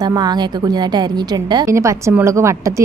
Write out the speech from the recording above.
മാങ്ങയൊക്കെ കുഞ്ഞതായിട്ട് അരിഞ്ഞിട്ടുണ്ട്. പിന്നെ പച്ചമുളക് വട്ടത്തി.